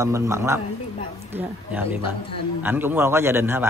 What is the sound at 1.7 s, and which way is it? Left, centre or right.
Speech, centre.